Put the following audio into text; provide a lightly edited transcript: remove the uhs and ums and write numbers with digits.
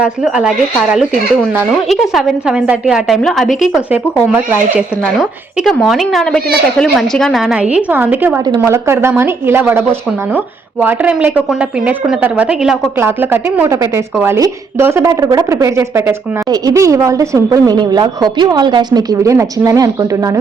అలాగే కారాలు తింటూ ఉన్నాను. ఇక 7, 7:30 ఆ టైంలో అభికి కొద్దిసేపు హోంవర్క్ రాయి చేస్తున్నాను. ఇక మార్నింగ్ నానబెట్టిన పెసలు మంచిగా నానాయి. సో అందుకే వాటిని మొలకడదామని ఇలా వడబోసుకున్నాను. వాటర్ ఏం లేకోకుండా పిండేసుకున్న తర్వాత ఇలా ఒక క్లాత్లో కట్టి మూత పెట్టేసుకోవాలి. దోశ బ్యాటర్ కూడా ప్రిపేర్ చేసి పెట్టేసుకున్నాను. ఇది ఇవాళ simple mini vlog. Hope you all guys మీకు ఈ వీడియో నచ్చిందని అనుకుంటున్నాను.